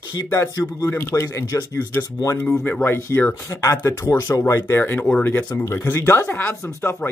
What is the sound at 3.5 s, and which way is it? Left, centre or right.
Speech, left.